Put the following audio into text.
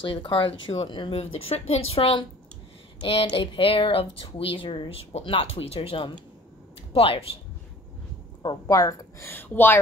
The car that you want to remove the trip pins from, and a pair of tweezers. Well, not tweezers, pliers. Or wire.